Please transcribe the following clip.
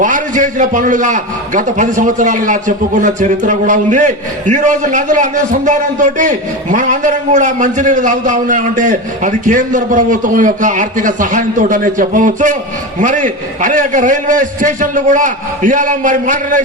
వారు చేసిన పనులుగా గత 10 సంవత్సరాలుగా చెప్పుకున్న చరిత్ర కూడా ఉంది. ఈ రోజు నదుల అనుసంధానంతో మనం అందరం కూడా మంచినీళ్ళు తాగుతా ఉన్నామంటే అది కేంద్ర ప్రభుత్వం యొక్క ఆర్థిక సహాయంతో అనే చెప్పవచ్చు. మరి అనేక రైల్వే స్టేషన్లు కూడా ఇవాళ మరి.